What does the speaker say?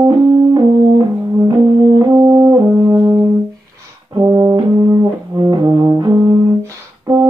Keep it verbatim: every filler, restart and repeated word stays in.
(no speech)